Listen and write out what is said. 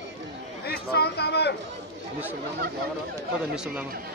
निश्चल तामाङ। निश्चल तामाङ। खै त निश्चल तामाङ?